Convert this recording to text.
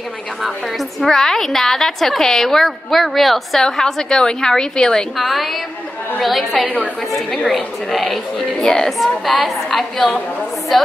Get my gum out first. Right, nah, that's okay. We're real. So how's it going? How are you feeling? I'm really excited to work with Stephen Grant today. He is the best. I feel so